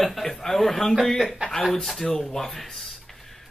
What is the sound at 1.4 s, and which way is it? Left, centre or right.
Speech, right.